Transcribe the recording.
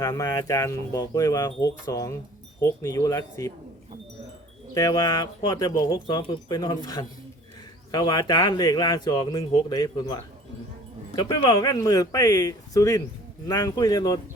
ผ่านมาอาจารย์บอกไว้ว่า62 6นี่อยู่หลัก10แต่ว่าพ่อแต่บอก62ปุ๊บไปนอนฝัน เขาว่าอาจารย์เลขล่างสิออก16เด้เพิ่นว่า ก็ไปบอกกันมือไปสุรินทร์นั่งคุยในรถ